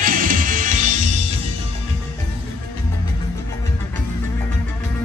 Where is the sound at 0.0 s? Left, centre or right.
Right.